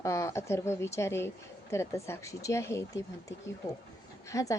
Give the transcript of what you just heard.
अथर्व विचारे. तर आता साक्षी जी आहे ती म्हणते की हो, हाच.